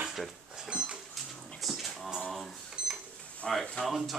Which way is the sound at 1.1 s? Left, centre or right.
Centre.